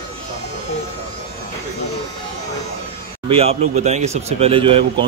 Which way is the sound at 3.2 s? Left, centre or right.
Right.